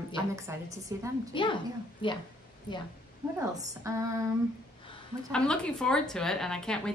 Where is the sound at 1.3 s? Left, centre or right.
Centre.